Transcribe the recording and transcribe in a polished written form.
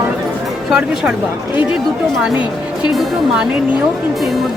সর্বে সর্বা, এই যে দুটো মানে, সেই দুটো মানে নিয়েও কিন্তু এর মধ্যে।